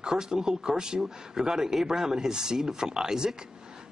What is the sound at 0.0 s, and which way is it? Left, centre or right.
Speech, right.